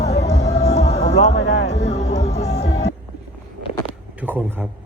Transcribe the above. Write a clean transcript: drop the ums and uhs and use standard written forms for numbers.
ผมร้องไม่ได้ ทุกคนครับ